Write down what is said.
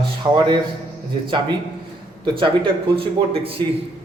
শাওয়ারের যে চাবি, তো চাবিটা খুলছি পর দেখছি।